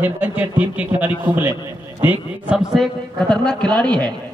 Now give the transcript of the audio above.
हेमगंज के टीम के खिलाड़ी कुबले देख सबसे खतरनाक खिलाड़ी है।